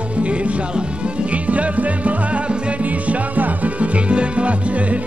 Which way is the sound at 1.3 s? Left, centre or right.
Right.